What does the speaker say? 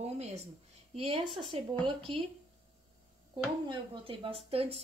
Bom mesmo. E essa cebola aqui, como eu botei bastante